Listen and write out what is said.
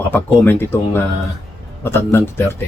Makapag-comment itong matandang Duterte.